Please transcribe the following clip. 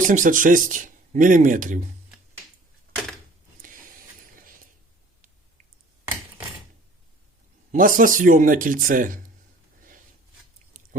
86 мм. Маслосъемне кільце.